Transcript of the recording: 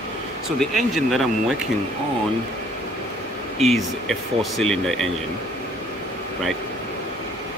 So the engine that I'm working on is a 4-cylinder engine, right?